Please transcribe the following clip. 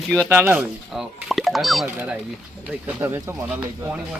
પીવતા ના હોય. આવો. હવે તમારે ઘરે આવી. એટલે તમે તો મને લઈ જાઓ. પાણી.